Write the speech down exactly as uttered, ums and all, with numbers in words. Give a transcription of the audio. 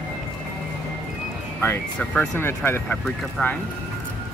All right, so first I'm gonna try the paprika fry.